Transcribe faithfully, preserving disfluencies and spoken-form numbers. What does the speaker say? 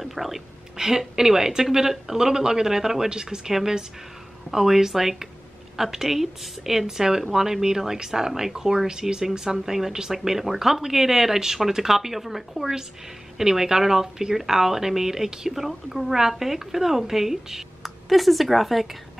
Pirelli. Anyway, it took a bit, a little bit longer than I thought it would, just because Canvas always like updates, and so it wanted me to like set up my course using something that just like made it more complicated. I just wanted to copy over my course. Anyway, got it all figured out, and I made a cute little graphic for the homepage. This is a graphic.